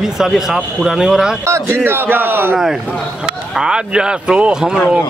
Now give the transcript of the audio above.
सभी ख्वाब पूरा नहीं हो रहा। जी क्या कहना है? आज जो है सो हम लोगों।